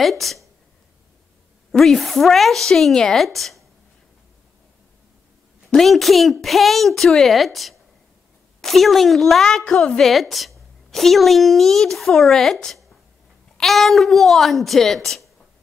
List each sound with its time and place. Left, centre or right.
0.0 s a woman's voice: centre
1.7 s a woman's voice: centre
5.7 s a woman's voice: centre
9.7 s a woman's voice: centre
10.0 s a woman's voice: centre